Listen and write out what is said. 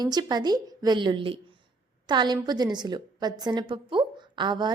నుంచి 10 వెల్లుల్లి. తాలింపు దినుసులు: పచ్చెనపప్పు, ఆవాలు.